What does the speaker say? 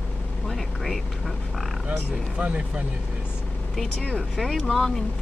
What a great profile, That's a too. funny, funny face. They do. Very long and